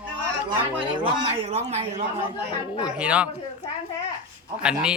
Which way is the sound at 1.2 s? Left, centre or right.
Right.